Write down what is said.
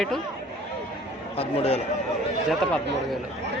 Rate? 13,000. జత 13,000.